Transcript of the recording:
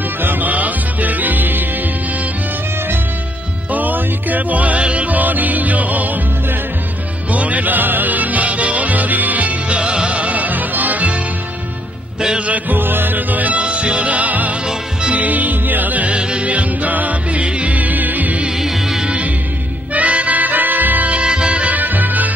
Nunca más te vi. Hoy que vuelvo niño hombre, con el alma dolorida, te recuerdo emocionado, niña del Ñangapirí.